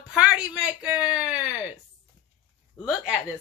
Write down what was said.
Partymakers! Look at this.